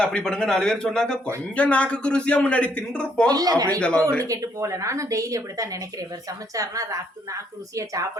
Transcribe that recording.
அப்படி பண்ணுங்க 4 பேர் சொன்னாங்க, கொஞ்சம் நாக்குக்கு ருசியா முன்னாடி தின்றுப்போம் அப்படின்னு சொல்ல ஒண்ணு கெட்டு போல. நானும் டெய்லி அப்படித்தான் நினைக்கிறேன். இவர் சமைச்சாருன்னா நாக்கு ருசியா சாப்பிட.